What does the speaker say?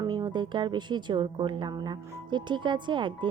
আমি ওদেরকে আর বেশি জোর করলাম না যে ঠিক আছে একদিন।